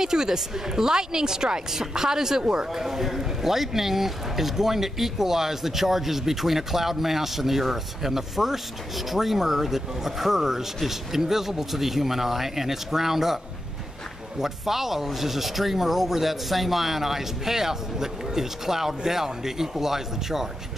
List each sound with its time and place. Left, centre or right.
0.0 s a woman's voice: right
2.8 s speech: centre
14.4 s speech: centre